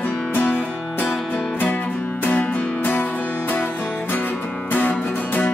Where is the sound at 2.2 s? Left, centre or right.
Left.